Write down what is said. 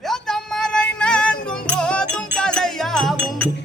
வேதமறை நான்கும் போதும் கலையாவும்.